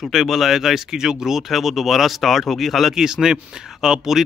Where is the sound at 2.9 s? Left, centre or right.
Centre.